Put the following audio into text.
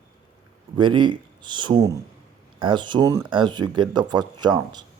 Very soon, as soon as you get the first chance.